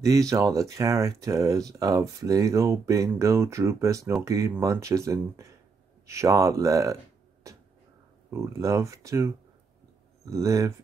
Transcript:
These are the characters of Fleegle, Bingo, Trooper, Snorky, Munches, and Charlotte, who love to live